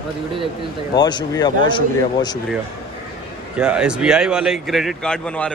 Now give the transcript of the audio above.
बहुत वीडियो देखते हैं। बहुत शुक्रिया, बहुत शुक्रिया, बहुत शुक्रिया। क्या SBI वाले क्रेडिट कार्ड बनवा रहे?